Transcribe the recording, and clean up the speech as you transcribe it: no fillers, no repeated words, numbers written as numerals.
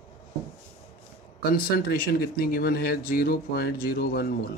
Concentration कितनी given है? 0.01 molar.